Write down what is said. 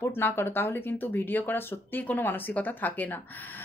না করো, তাহলে কিন্তু ভিডিও করা সত্যিই কোনো মানসিকতা থাকে না।